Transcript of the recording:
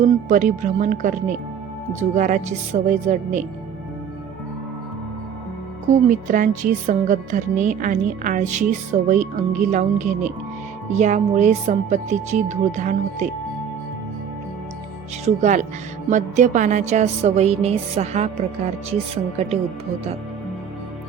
परिभ्रमण करणे, जुगाराची सवय जडणे, कुमित्रांची संगत धरणे आणि आळशी सवयी अंगी लावून घेणे यामुळे संपत्तीची धूळधाण होते. शृगाल, मद्यपानाच्या सवयीने सहा प्रकारची संकटे उद्भवतात.